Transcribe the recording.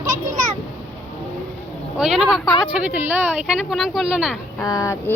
ওই জন্য বাবার ছবি তুললো, এখানে প্রণাম করলো না। আর।